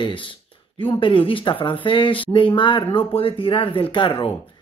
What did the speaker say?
De un periodista francés, Neymar no puede tirar del carro.